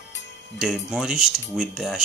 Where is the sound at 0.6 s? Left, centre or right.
Centre.